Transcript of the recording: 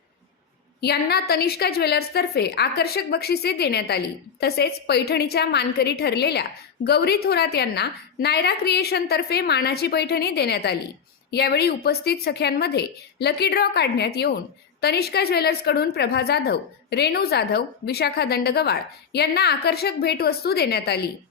यांना तनिष्का ज्वेलर्सतर्फे आकर्षक बक्षिसे देण्यात आली. तसेच पैठणीच्या मानकरी ठरलेल्या गौरी थोरात यांना नायरा क्रिएशनतर्फे मानाची पैठणी देण्यात आली. यावेळी उपस्थित सख्यांमध्ये लकी ड्रॉ काढण्यात येऊन तनिष्का ज्वेलर्सकडून प्रभा जाधव, रेणू जाधव, विशाखा दंडगव्हाळ यांना आकर्षक भेटवस्तू देण्यात आली.